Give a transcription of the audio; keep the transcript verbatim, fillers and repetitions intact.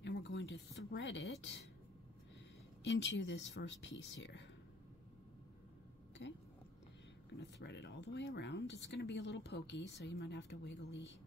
And we're going to thread it into this first piece here. Okay, I'm gonna thread it all the way around. It's gonna be a little pokey, so you might have to wiggly.